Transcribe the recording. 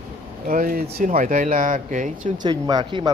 Xin hỏi thầy là cái chương trình mà khi mà.